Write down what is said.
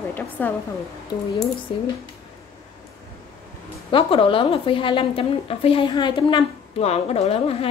Về tróc sơn ở phần chui dưới một xíu này. Gốc có độ lớn là phi 25 phi 22.5, ngọn có độ lớn là.